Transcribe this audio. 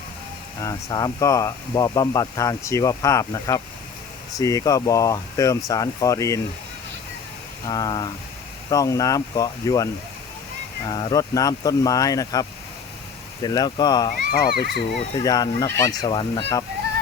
สามก็บ่อบำบัดทางชีวภาพนะครับ สี่ก็บ่อเติมสารคลอรีน ร่องน้ำเกาะยวน รดน้ำต้นไม้นะครับ เสร็จแล้วก็เข้าไปสู่อุทยานนครสวรรค์นะครับ